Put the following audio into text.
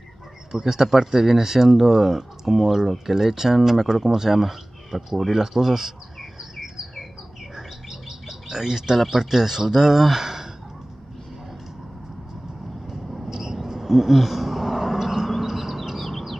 Porque esta parte viene siendo como lo que le echan, no me acuerdo cómo se llama, para cubrir las cosas. Ahí está la parte de soldada.